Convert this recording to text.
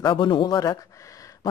Abone olarak.